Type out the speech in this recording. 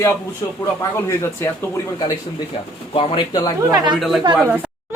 আপু পুরো পাগল হয়ে যাচ্ছে এত পরিমাণ কালেকশন দেখে। আমার একটা লাগবে, আমার ওইটা লাগবে।